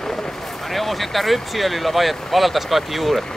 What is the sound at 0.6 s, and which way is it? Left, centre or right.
Speech, centre.